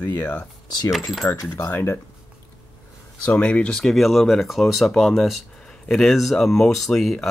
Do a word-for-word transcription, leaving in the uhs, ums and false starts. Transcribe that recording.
The uh, C O two cartridge behind it. So maybe just give you a little bit of close-up on this. It is a mostly